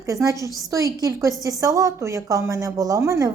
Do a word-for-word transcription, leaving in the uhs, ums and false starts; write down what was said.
Значить, з тої кількості салату, яка в мене була, у мене